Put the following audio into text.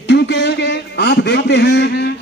क्योंकि आप देखते हैं।